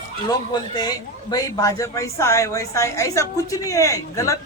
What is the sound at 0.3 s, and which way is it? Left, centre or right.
A man's voice, centre.